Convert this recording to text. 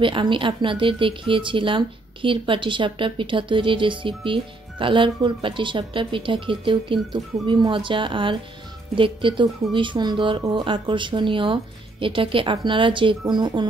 আমি আপনাদের দেখিয়েছিলাম ক্ষীর পাটিসাপটা পিঠা তৈরির রেসিপি। কালারফুল পাটিসাপটা পিঠা খেতেও কিন্তু খুবই মজা আর দেখতে তো খুবই সুন্দর ও আকর্ষণীয়। এটাকে আপনারা যে কোনো